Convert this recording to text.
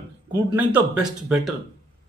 Good ନାହିଁ ତ best, better.